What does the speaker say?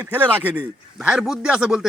ফেলে রাখেনি, ভাইয়ের বুদ্ধি আছে বলতে।